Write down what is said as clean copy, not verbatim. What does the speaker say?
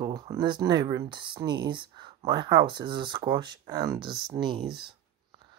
And there's no room to sneeze. My house is a squash and a sneeze.